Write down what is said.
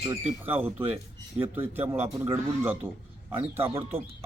टिपका होतोय, येतोय, त्यामुळं आपण गडबडून जातो आणि ताबडतोब.